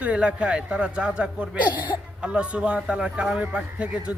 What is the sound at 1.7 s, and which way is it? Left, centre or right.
Speech, left.